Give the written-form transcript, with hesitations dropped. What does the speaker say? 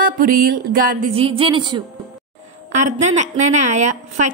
പുരിയിൽ ഗാന്ധിജി ജനിച്ചു. അർദ്ധനഗ്നനായ.